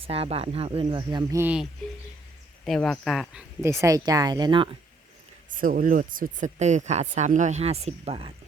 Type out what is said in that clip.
ษาบ้านเฮาเอิ้นว่าเหือมแฮ แต่ว่ากะได้ใช้จ่ายแล้วเนาะ โซ่รถ ຊຸດສະເຕີຂາດ 350 ບາດ.